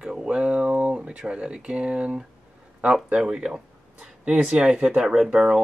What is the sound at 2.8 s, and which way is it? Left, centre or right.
Speech, right.